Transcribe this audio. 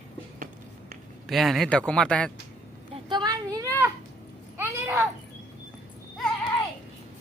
ભેન હે ધક્કો મારતા હે. ધક્કો માર નીરો, એ નીરો.